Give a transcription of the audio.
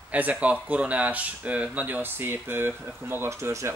Ezek a koronás, nagyon szép magas törzse.